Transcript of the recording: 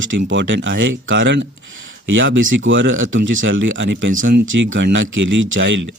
Important आहे, कारण या बेसिकवर तुमची सॅलरी आणि पेन्शनची गणना केली जाईल.